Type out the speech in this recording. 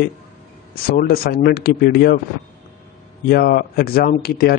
Solved assignment की PDF या exam की तैयारी।